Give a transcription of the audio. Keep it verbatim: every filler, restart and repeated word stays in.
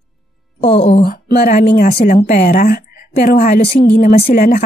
Oo, marami nga silang pera, pero halos hindi naman sila.